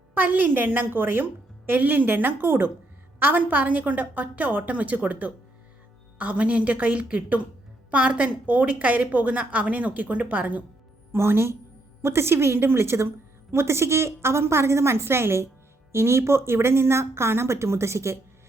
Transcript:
പല്ലിന്റെ എണ്ണം കുറയും, എല്ലിന്റെ എണ്ണം കൂടും. അവൻ പറഞ്ഞുകൊണ്ട് ഒറ്റ ഓട്ടം വെച്ച് കൊടുത്തു. അവൻ എന്റെ കയ്യിൽ കിട്ടും. പാർത്ഥൻ ഓടിക്കയറിപ്പോകുന്ന അവനെ നോക്കിക്കൊണ്ട് പറഞ്ഞു. മോനെ, മുത്തശ്ശി വീണ്ടും വിളിച്ചതും മുത്തശ്ശിക്ക് അവൻ പറഞ്ഞത് മനസ്സിലായില്ലേ? ഇനിയിപ്പോൾ ഇവിടെ നിന്നാ കാണാൻ പറ്റും മുത്തശ്ശിക്ക്.